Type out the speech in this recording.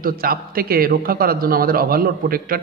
চাপ থেকে রক্ষা করার জন্য আমাদের ওভারলোড প্রোটেক্টর।